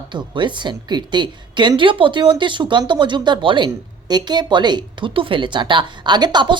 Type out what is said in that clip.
বাধ্য হয়েছেন কীর্তি। কেন্দ্রীয় প্রতিমন্ত্রী সুকান্ত মজুমদার বলেন, একে বলে থুতু ফেলে চাটা। আগে তাপস।